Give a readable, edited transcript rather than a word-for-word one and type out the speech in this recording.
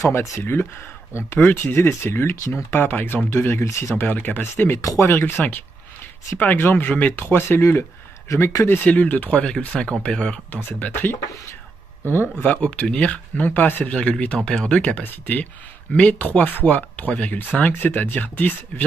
Format de cellules, on peut utiliser des cellules qui n'ont pas par exemple 2,6 ampères de capacité, mais 3,5. Si par exemple je mets 3 cellules, je mets que des cellules de 3,5 ampères dans cette batterie, on va obtenir non pas 7,8 ampères de capacité, mais 3 fois 3,5, c'est-à-dire 10,